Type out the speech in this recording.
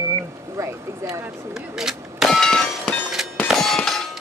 Right, exactly. Absolutely.